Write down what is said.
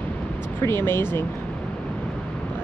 It's pretty amazing.